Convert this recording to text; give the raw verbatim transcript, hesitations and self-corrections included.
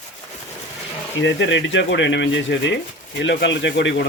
ఇదైతే రెడ్ చకోడి అండి మేము చేసేది. ఎల్లో కలర్ చకోడి కూడా.